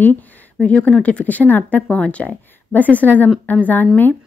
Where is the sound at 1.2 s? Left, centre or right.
Left.